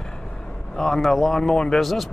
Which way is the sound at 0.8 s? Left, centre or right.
Centre.